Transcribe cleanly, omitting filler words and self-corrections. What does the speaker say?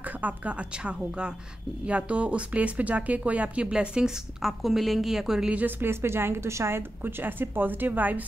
आपका अच्छा होगा। या तो उस प्लेस पे जाके कोई आपकी ब्लेसिंग्स आपको मिलेंगी, या कोई रिलीजियस प्लेस पे जाएंगे तो शायद कुछ ऐसे पॉजिटिव वाइब्स।